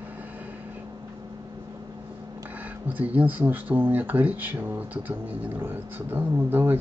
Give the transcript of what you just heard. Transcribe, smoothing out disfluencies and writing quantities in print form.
Вот единственное, что у меня коричневое, вот это мне не нравится, да. Ну давайте.